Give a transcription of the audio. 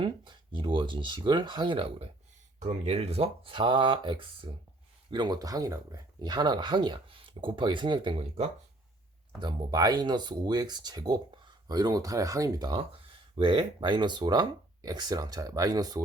이루어진 식을 항이라고 그래. 그럼 예를 들어서 4x 이런 것도 항이라고 그래. 이 하나가 항이야. 곱하기 생략된 거니까. 그다음 뭐 마이너스 5x 제곱 이런 것도 하나의 항입니다. 왜? 마이너스 5랑 x랑, 자, 마이너스